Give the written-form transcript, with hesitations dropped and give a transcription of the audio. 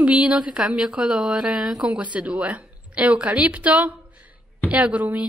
Vino che cambia colore con queste due, eucalipto e agrumi.